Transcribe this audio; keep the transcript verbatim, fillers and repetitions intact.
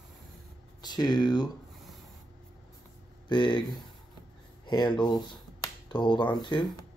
Two big handles to hold on to.